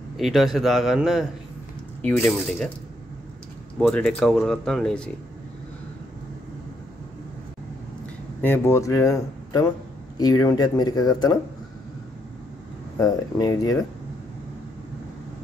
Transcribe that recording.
ඊට පස්සේ දාගන්න E vitamin ටික බෝතලෙට එක්කව කරගත්තාම ලේසියි. මේ බෝතලෙටම E vitamin ටිකත් මිරික ගත්තා නම් හරි මේ විදිහට.